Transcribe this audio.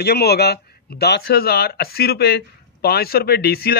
होगा 10,080 रुपये, 500 रुपये डीसी।